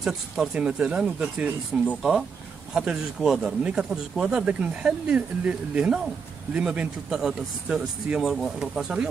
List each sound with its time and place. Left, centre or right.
0.0 s speech: centre
7.1 s speech: centre